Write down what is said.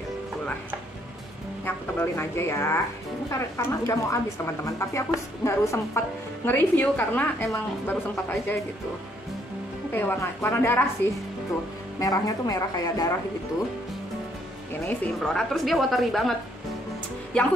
Itulah. Ini aku tebelin aja ya. Ini karena udah mau habis teman-teman. Tapi aku baru sempat nge-review karena emang baru sempat aja gitu. Ini kayak warna darah sih tuh. Merahnya tuh merah kayak darah gitu. Ini si Implora. Terus dia watery banget. Yang aku